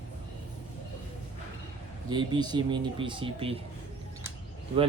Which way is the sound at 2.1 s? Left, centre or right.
Centre.